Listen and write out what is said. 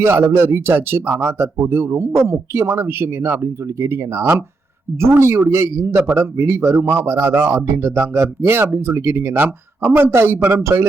அளவில் ரீச் ஆச்சு. ஆனால் தற்போது ரொம்ப முக்கியமான விஷயம் என்ன அப்படின்னு சொல்லி கேட்டீங்கன்னா, ஜூலியுடைய இந்த படம் வெளி வருமா வராதா அப்படின்றதாங்க. ஏன் அப்படின்னு சொல்லி கேட்டீங்கன்னா, அம்மன் தாய் படம் ட்ரைலர்.